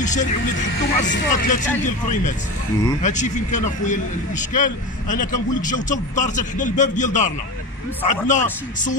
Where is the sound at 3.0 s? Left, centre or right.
Centre.